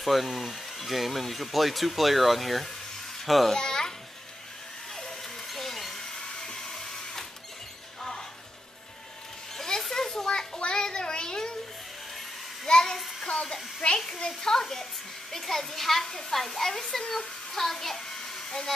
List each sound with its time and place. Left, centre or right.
0.0 s speech: centre
3.5 s babbling: left
5.5 s a sound: centre
5.9 s printer: centre
9.8 s children playing: centre
10.7 s child singing: left
12.6 s a sound: left
13.9 s speech: centre
17.5 s child singing: centre